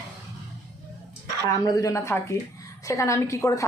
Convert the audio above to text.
আর আমরা দুজনে থাকি, সেখানে আমি কি করে।